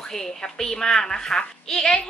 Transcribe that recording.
เค happy มากนะคะ อีกไอ